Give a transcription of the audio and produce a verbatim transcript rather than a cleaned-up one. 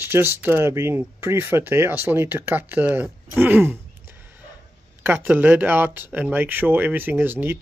It's just uh, been pre-fit there. I still need to cut the cut the lid out and make sure everything is neat.